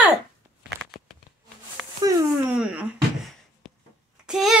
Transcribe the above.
Ty.